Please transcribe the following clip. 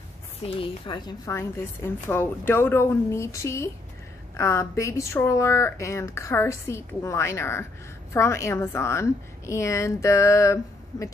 Let's see if I can find this info. Dodonichi baby stroller and car seat liner from Amazon, and the